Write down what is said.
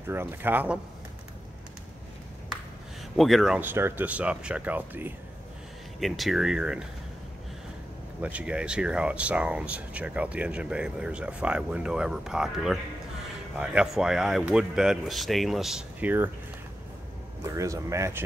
On the column. We'll get around, start this up, check out the interior and let you guys hear how it sounds. Check out the engine bay. There's that 5 window, ever popular. FYI, wood bed with stainless here. There is a matching